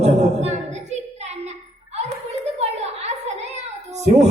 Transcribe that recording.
ನಂದು ಚಿತ್ರಾನ್ನ. ಅವರು ಕುಳಿತುಕೊಳ್ಳುವ ಆಸನ ಯಾವುದು? ಸಿಂಹ.